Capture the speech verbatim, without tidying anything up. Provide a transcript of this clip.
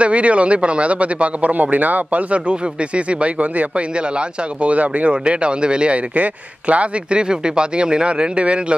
இந்த வீடியோவில் வந்து இப்போ நம்ம எதை பற்றி பார்க்க போகிறோம் அப்படின்னா Pulsar two fifty C C bike வந்து எப்போ இந்தியாவில் லான்ச் ஆக போகுது அப்படிங்கிற ஒரு டேட்டா வந்து வெளியாயிருக்கு. Classic three fifty பார்த்தீங்க அப்படின்னா ரெண்டு வேரியண்ட்டில்.